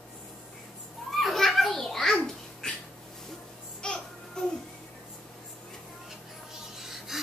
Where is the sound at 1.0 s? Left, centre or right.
Centre.